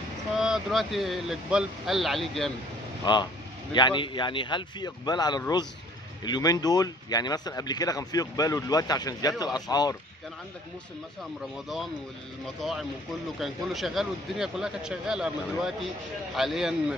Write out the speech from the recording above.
فدلوقتي الإقبال قل عليه جامد. يعني هل في إقبال على الرز اليومين دول؟ يعني مثلا قبل كده كان في إقبال ودلوقتي عشان زيادة الأسعار. كان عندك موسم مثلا رمضان والمطاعم وكله كان كله شغال والدنيا كلها كانت شغالة، اما دلوقتي حاليا.